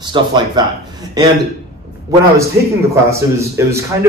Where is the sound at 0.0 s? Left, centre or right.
Centre.